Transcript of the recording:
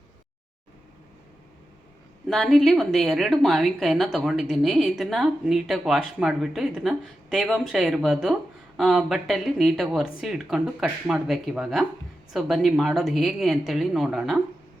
ನಾನಿಲ್ಲಿ ಒಂದು 2 ಮಾವಿನಕಾಯಿನ ತೊಗೊಂಡಿದ್ದೀನಿ. ಇದನ್ನು ನೀಟಾಗಿ ವಾಶ್ ಮಾಡಿಬಿಟ್ಟು ಇದನ್ನು ತೇವಾಂಶ ಇರ್ಬೋದು ಬಟ್ಟೆಯಲ್ಲಿ ನೀಟಾಗಿ ಒರೆಸಿ ಇಟ್ಕೊಂಡು ಕಟ್ ಮಾಡಬೇಕು ಇವಾಗ. ಸೊ ಬನ್ನಿ, ಮಾಡೋದು ಹೇಗೆ ಅಂತೇಳಿ ನೋಡೋಣ.